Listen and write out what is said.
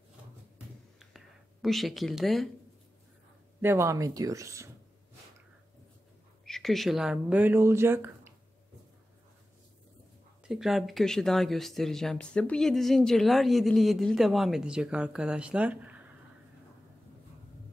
Bu şekilde devam ediyoruz. Şu köşeler böyle olacak. Tekrar bir köşe daha göstereceğim size. Bu 7 zincirler yedili yedili devam edecek arkadaşlar.